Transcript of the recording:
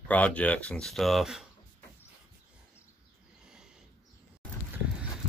Projects and stuff.